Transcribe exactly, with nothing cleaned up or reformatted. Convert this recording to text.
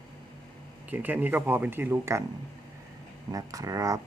เขียนแค่นี้ก็พอเป็นที่รู้กันนะครับ